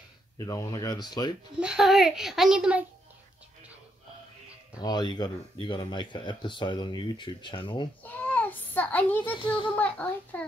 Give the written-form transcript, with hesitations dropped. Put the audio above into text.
You don't want to go to sleep? No, I need to make. Oh, you gotta make an episode on your YouTube channel. Yes, I need to do it on my iPhone.